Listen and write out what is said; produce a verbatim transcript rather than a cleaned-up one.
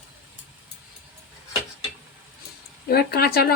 এবার কাঁচা।